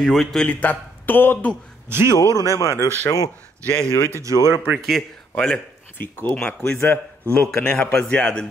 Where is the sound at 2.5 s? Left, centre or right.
Left.